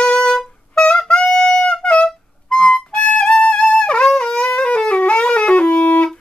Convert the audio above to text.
(no speech)